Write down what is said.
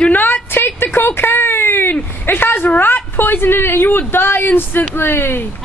Do not take the cocaine! It has rat poison in it and you will die instantly!